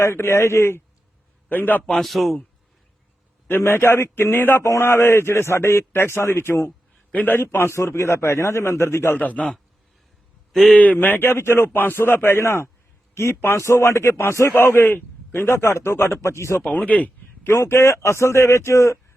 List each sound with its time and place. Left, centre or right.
0.0 s a man's voice: left
1.5 s speech: left
1.9 s a man's voice: centre
3.7 s a man's voice: left
7.1 s speech: left
7.4 s a man's voice: left
9.1 s speech: left
10.5 s a man's voice: centre
10.8 s a man's voice: left
14.1 s a man's voice: left
14.5 s a man's voice: left
16.6 s speech: left
17.5 s a man's voice: left